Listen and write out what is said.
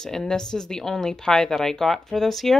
And this is the only pie that I got for this year.